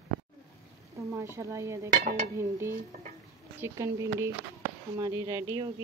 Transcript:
तो माशाल्लाह ये देखें भिंडी, चिकन भिंडी हमारी रेडी होगी।